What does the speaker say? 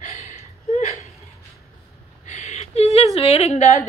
She's just waiting, Daddy.